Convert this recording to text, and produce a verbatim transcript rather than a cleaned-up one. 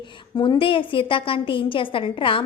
ముందే సీతాకాంత్ ఏం చేస్తాడంటే రామ.